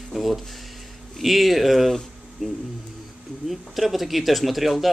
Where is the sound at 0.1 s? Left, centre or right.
Centre.